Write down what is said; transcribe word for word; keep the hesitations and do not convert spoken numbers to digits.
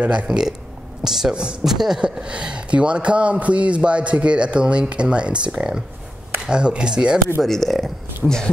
That I can get. So if you want to come, please buy a ticket at the link in my Instagram. I hope to see everybody there.